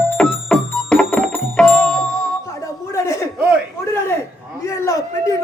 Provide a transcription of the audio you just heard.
அட மூடனே, மூடனே, நீ எல்லாம் பெண்ணின்.